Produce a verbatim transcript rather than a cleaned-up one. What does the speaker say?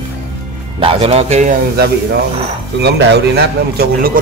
Đảo cho nó cái gia vị nó cứ ngấm đều đi, lát nữa mình cho nước.